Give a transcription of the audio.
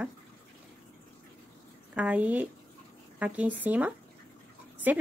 Aí, aqui em cima, sempre.